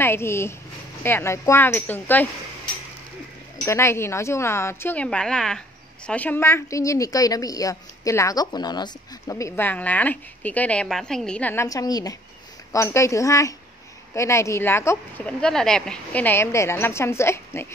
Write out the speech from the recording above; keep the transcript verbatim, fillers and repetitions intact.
Này thì đây ạ, nói qua về từng cây. Cái này thì nói chung là trước em bán là sáu trăm ba mươi, tuy nhiên thì cây nó bị cái lá gốc của nó nó nó bị vàng lá này, thì cây này em bán thanh lý là năm trăm nghìn này. Còn cây thứ hai, cây này thì lá gốc thì vẫn rất là đẹp này, cây này em để là năm trăm rưỡi. Đấy.